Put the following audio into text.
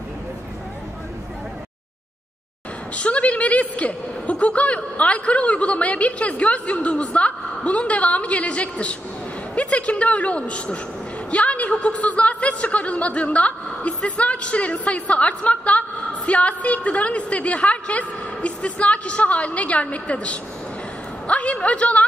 Şunu bilmeliyiz ki hukuka aykırı uygulamaya bir kez göz yumduğumuzda bunun devamı gelecektir. Nitekim de öyle olmuştur. Yani hukuksuzluğa ses çıkarılmadığında istisna kişilerin sayısı artmakta, siyasi iktidarın istediği herkes istisna kişi haline gelmektedir. Ahim Öcalan.